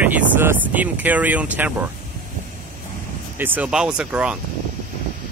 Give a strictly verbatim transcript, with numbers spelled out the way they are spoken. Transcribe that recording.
Is a steam carrying chamber. It's above the ground.